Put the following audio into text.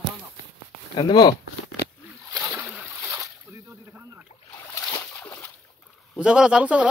দেবো। উঁচা করো, চালু করো।